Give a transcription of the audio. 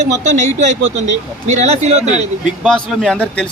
మొత్తం నెగిటివ్ అయిపోతుంది. మీరు ఎలా ఫీల్ అవుతున్నారు ఇది? బిగ్ బాస్ లో మీ అందరికి తెలుసు.